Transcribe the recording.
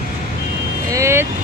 E.